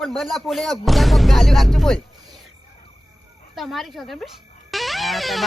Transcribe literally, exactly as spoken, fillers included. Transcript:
પણ મન ના બોલે, આ ગુજામાં ગાલ્યું, સાચું બોલ. તમારી છોકરી બસ. હા.